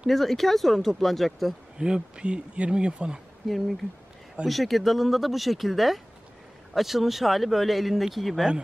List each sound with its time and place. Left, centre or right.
0.1 s speech: centre
1.8 s speech: centre
3.4 s speech: centre